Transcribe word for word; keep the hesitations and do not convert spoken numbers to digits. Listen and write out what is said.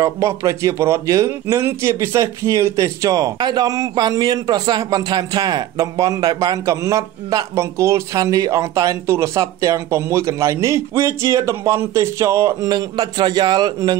របស់ប្រជាពលរដ្ឋយើង និងជាពិសេសភ្ញៀវទេសចរ។ ឯកឧត្តមបានមានប្រសាសន៍បន្ថែមថា តំបន់ដែលបានកំណត់ដាក់បង្គោលស្ថានីយ៍អង់តែនទូរស័ព្ទទាំងប្រាំមួយកន្លែងនេះ វាជាតំបន់ទេសចរនិងដាច់ស្រយាលនិង